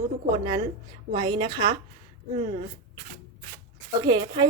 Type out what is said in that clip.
ทุกๆคนนั้นไว้นะคะ โอเคถ้า